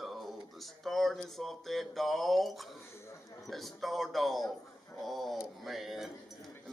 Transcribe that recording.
Oh, the starness off that dog. That star dog. Oh, man.